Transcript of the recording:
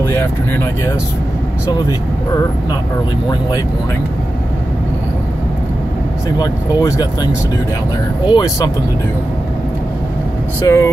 Early afternoon, I guess. Some of the, not early morning, late morning. Seems like always got things to do down there. Always something to do. So.